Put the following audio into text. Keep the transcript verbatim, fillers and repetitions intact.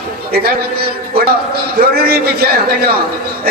এখানে ওটা জরুরি বিষয় হইল।